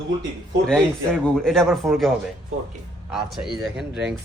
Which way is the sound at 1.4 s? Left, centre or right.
Centre.